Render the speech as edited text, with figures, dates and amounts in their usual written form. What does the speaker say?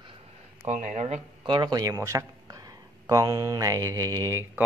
Con này nó có rất là nhiều màu sắc. Con này thì con.